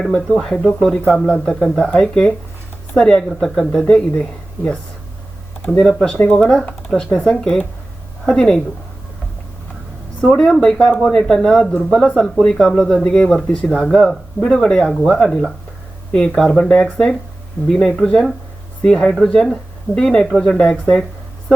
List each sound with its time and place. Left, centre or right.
0.0 s speech: centre
3.2 s speech: centre
10.2 s speech: centre
16.5 s speech: centre